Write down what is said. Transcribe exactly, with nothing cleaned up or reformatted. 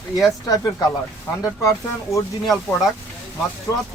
S টাইপের colour, hundred percent original product, মাত্র।